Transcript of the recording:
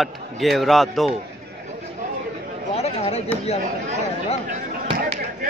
8 Gewra 2।